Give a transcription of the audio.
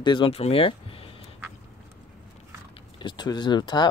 This one from here. Just twist this little top.